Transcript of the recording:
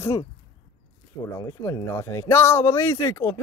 So lang ist meine Nase nicht. Na, aber riesig und